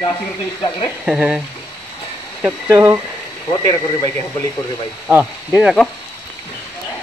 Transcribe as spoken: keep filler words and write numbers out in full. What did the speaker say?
Chok chok. Roter ko ribay kay habali ko ribay. Oh, dili ako.